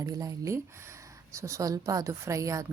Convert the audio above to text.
ಮಾಡಿಲ್ಲ ಇಲ್ಲಿ. ಸೊ ಸ್ವಲ್ಪ ಅದು ಫ್ರೈ ಆದಮೇಲೆ.